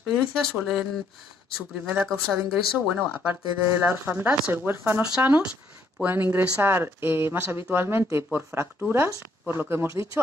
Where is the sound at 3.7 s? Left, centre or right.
Right.